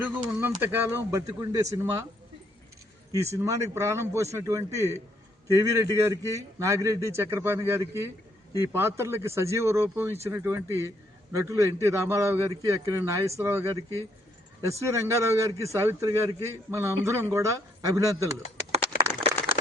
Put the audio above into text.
తెలుగు ఉన్నంతకాలం బతికుండే సినిమా. ఈ సినిమానికి ప్రాణం పోసినటువంటి కేవీ రెడ్డి గారికి, నాగిరెడ్డి చక్రపాణి గారికి, ఈ పాత్రలకి సజీవ రూపం ఇచ్చినటువంటి నటులు ఎన్టీ రామారావు గారికి, అక్కినేని నాగేశ్వరరావు గారికి, ఎస్వి రంగారావు గారికి, సావిత్రి గారికి మన అందరం కూడా అభినందనలు.